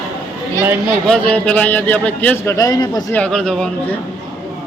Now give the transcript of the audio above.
લાઈનમાં ઊભા છે. પહેલાં અહીંયાથી આપણે કેશ કઢાવીને પછી આગળ જવાનું છે.